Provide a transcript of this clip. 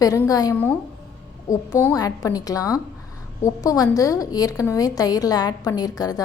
பெருங்காயமும் உப்பும் ஆட் பண்ணிக்கலாம். உப்பு வந்து ஏற்கனவே தயிரில் ஆட் பண்ணியிருக்கிறதால.